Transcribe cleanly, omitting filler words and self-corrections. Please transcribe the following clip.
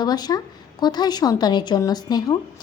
ভালোবাসা, কোথায় সন্তানের জন্য স্নেহ?